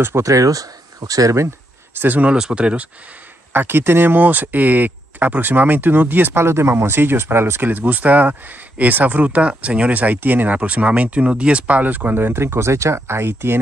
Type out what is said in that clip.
Los potreros, observen, este es uno de los potreros. Aquí tenemos aproximadamente unos 10 palos de mamoncillos. Para los que les gusta esa fruta, señores, ahí tienen aproximadamente unos 10 palos. Cuando entren cosecha, ahí tienen.